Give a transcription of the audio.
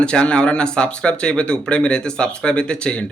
మన ఛానల్ ఎవరైనా సబ్స్క్రైబ్ చేయకపోతే ఇప్పుడే మీరైతే సబ్స్క్రైబ్ అయితే చేయండి.